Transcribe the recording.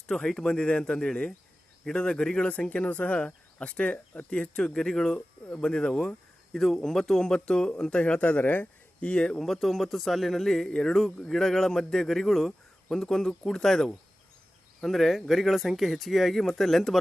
ಎಷ್ಟು ಹೈಟ್ ಬಂದಿದೆ ಅಂತಂದೇಳಿ. ಗಿಡದ ಗರಿಗಳ ಸಂಖ್ಯೆನೂ ಸಹ ಅಷ್ಟೇ ಅತಿ ಹೆಚ್ಚು ಗರಿಗಳು ಬಂದಿದ್ದವು. ಇದು 9-9 ಅಂತ ಹೇಳ್ತಾ ಇದ್ದಾರೆ. ಈ 9-9 ಸಾಲಿನಲ್ಲಿ ಎರಡೂ ಗಿಡಗಳ ಮಧ್ಯೆ ಗರಿಗಳು ಒಂದಕ್ಕೊಂದು ಕೂಡ್ತಾ ಇದ್ದವು. ಅಂದರೆ ಗರಿಗಳ ಸಂಖ್ಯೆ ಹೆಚ್ಚಿಗೆಯಾಗಿ ಮತ್ತು ಲೆಂತ್.